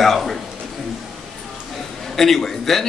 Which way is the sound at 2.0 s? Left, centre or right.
Centre.